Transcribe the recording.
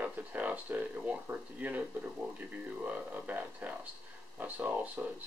The test. It won't hurt the unit, but it will give you a bad test. So also